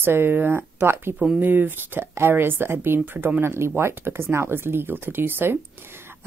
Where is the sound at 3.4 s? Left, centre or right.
Right.